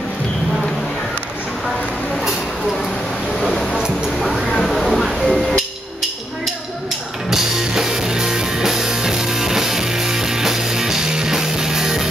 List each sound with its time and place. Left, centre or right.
4.5 s a sound: centre
4.7 s music: centre
7.2 s music: centre